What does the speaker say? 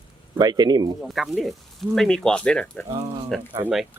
ใบจะนิ่มกำนี่ไม่มีกรอบด้วยนะ เห็นไหม